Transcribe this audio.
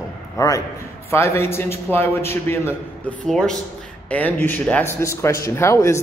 All right, 5/8 inch plywood should be in the floors, and you should ask this question. How is